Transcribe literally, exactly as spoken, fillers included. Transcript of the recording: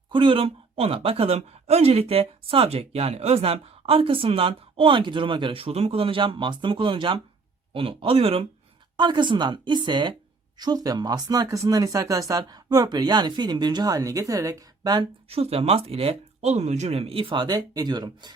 Kuruyorum? Ona bakalım. Öncelikle subject yani öznem, arkasından o anki duruma göre should'umu kullanacağım, must'ımı kullanacağım. Onu alıyorum. Arkasından ise should ve must'ın arkasından ise arkadaşlar, verb bir yani fiilin birinci haline getirerek ben should ve must ile olumlu cümlemi ifade ediyorum.